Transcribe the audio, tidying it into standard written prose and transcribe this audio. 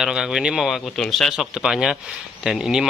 Aerox aku ini mau aku tunses sok depannya, dan ini.